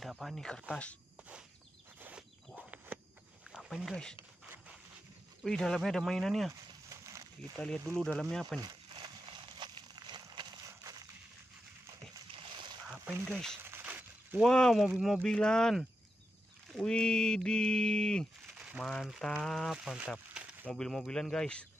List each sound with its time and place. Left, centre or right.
0.0 s cricket: centre
2.0 s a sound: centre
3.5 s speech: centre
5.4 s speech: centre
6.9 s a sound: centre
7.5 s speech: centre
8.5 s a sound: centre
12.8 s speech: centre
13.6 s speech: centre